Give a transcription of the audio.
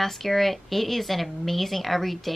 Mascara. It is an amazing everyday